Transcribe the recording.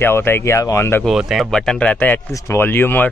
क्या होता है कि आप on the go होते हैं, बटन रहता है at least volume और।